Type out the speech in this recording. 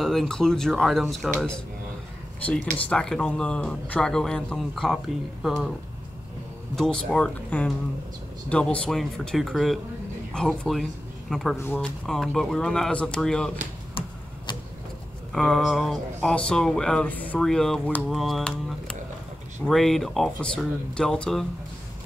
That includes your items, guys. So you can stack it on the Dragoanthem copy, dual spark and double swing for 2 crit, hopefully, in a perfect world. But we run that as a 3 of. Also, out of 3 of, we run Raid Officer Delta.